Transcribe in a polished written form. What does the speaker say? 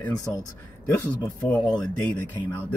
Insults. This was before all the data came out.